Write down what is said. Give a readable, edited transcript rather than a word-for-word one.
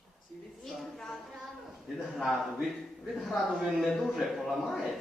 Від граду. Від граду. Від граду він не дуже поламається.